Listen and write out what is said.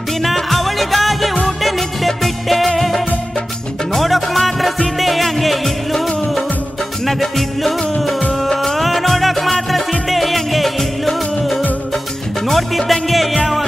ದಿನ ಅವಳಿಗಾಗಿ ಊಟ ನಿದ್ದೆ ಬಿಟ್ಟೆ. ನೋಡೋಕ್ ಮಾತ್ರ ಸೀತೆ ಹಂಗೆ ಇದ್ಲು, ನಗತಿದ್ಲು. ನೋಡೋಕ್ ಮಾತ್ರ ಸೀತೆ ಹಂಗೆ ಇದ್ಲು, ನೋಡ್ತಿದ್ದಂಗೆ ಯಾವ.